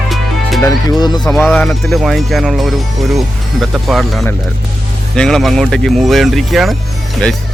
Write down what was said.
എല്ലാവരും ക്യൂ നിന്ന് സമാധാനത്തിൽ വാങ്ങിക്കാനുള്ള ഒരു ബത്തപ്പാടിലാണ് എല്ലാവരും. ഞങ്ങളും അങ്ങോട്ടേക്ക് മൂവ് ചെയ്തുകൊണ്ടിരിക്കുകയാണ് ഗൈസ്.